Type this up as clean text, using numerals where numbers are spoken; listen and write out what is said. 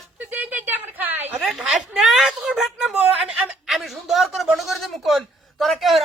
তুই দে দে দে, আমার খাই। আরে খাস না, তোর ভেট নামবো। আমি সুন্দর করে বন্ধ করে দেবো। কোন তোরা কে?